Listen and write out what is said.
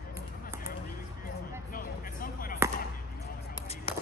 I'm not saying I'm really experienced, but no, at some point I'll clock it, you know, like I'll read it.